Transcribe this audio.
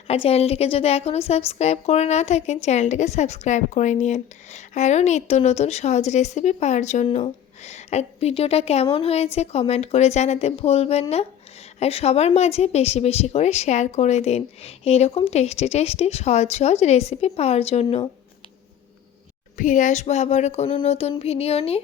আর চ্যানেলটিকে যদি এখনও সাবস্ক্রাইব করে না থাকেন, চ্যানেলটিকে সাবস্ক্রাইব করে নিন আরও নিত্য নতুন সহজ রেসিপি পাওয়ার জন্য। আর ভিডিওটা কেমন হয়েছে কমেন্ট করে জানাতে ভুলবেন না। আর সবার মাঝে বেশি বেশি করে শেয়ার করে দিন এইরকম টেস্টি টেস্টি সহজ সহজ রেসিপি পাওয়ার জন্য। ফিরে আসবো আবারও কোনো নতুন ভিডিও নিয়ে।